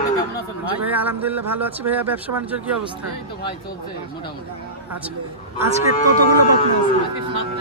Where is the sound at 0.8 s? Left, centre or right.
Centre.